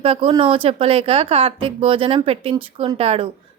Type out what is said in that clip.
దీపకు no చెప్పలేక కార్తీక్ భోజనం పెట్టించుకుంటాడు.